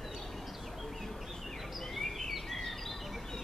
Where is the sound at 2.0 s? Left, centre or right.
Centre.